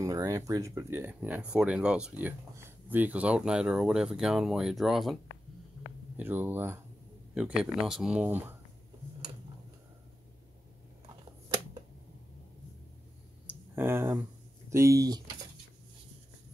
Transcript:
Similar amperage, but yeah, you know, 14 volts with your vehicle's alternator or whatever going while you're driving, it'll keep it nice and warm. The